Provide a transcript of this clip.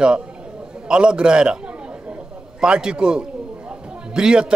अलग रहेर पार्टीको बृहत्तर।